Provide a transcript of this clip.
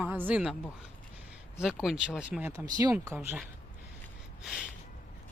Магазина, бо закончилась моя там съёмка вже.